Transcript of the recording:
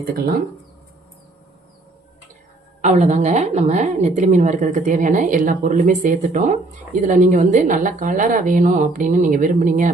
சேர்த்துக்கலாம். அவ்வளோதாங்க, நம்ம நெத்திலி மீன் வறுக்கிறதுக்கு தேவையான எல்லா பொருளுமே சேர்த்துட்டோம். இதில் நீங்கள் வந்து நல்லா கலராக வேணும் அப்படின்னு நீங்கள் விரும்புனீங்க.